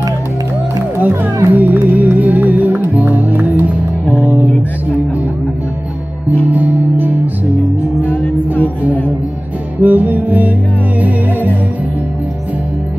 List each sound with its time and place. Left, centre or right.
0.9 s music: right
6.5 s music: right
8.1 s music: left
9.8 s music: right